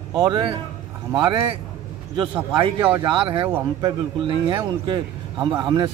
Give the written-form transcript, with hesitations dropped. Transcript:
और हमारे जो सफाई के औजार हैं वो हम पे बिल्कुल नहीं है, उनके हमने।